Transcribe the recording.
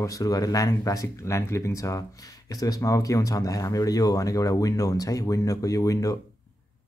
सुरु गरेँ। Line basic line clipping छ यस्तो। यसमा अब के हुन्छ भन्दाखेरि हाम्रो एउटा यो भनेको एउटा विन्डो हुन्छ है। विन्डोको यो विन्डो।